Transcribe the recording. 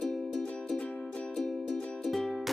(no speech)